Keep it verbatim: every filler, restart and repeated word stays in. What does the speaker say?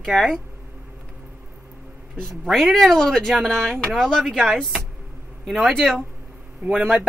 Okay? Just rein it in a little bit, Gemini. You know I love you guys. You know I do. One of my